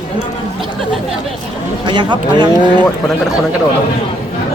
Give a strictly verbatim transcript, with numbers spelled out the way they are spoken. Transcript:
เอายังครับ โอ้ยคนนั้นกระคนนั้นกระโดดลง